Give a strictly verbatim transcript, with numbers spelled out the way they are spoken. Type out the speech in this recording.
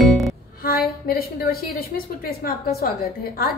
हाय, मैं रश्मि देवर्षि, रश्मि food place में आपका स्वागत है। आज।